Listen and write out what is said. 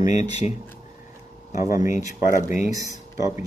Novamente, parabéns, top.